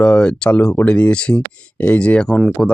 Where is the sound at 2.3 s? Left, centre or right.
Centre.